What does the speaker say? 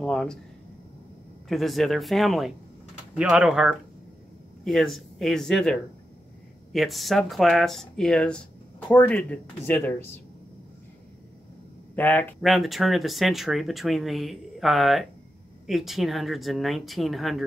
Belongs to the zither family. The autoharp is a zither. Its subclass is corded zithers. Back around the turn of the century, between the 1800s and 1900s,